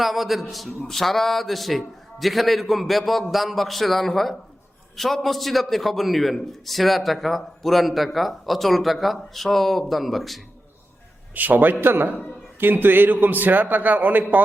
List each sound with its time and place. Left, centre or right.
0.0 s a man's voice: centre
11.3 s a man's voice: right